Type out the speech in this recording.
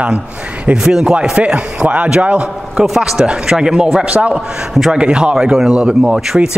If you're feeling quite fit, quite agile, go faster. Try and get more reps out and try and get your heart rate going a little bit more. Treat